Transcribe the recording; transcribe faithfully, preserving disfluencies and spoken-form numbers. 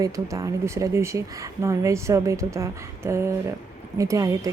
बेत होता आणि दुसऱ्या दिवशी नॉनव्हेजचा बेत होता. तर इथे आहे ते.